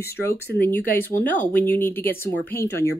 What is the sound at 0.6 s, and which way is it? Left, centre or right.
Speech, centre.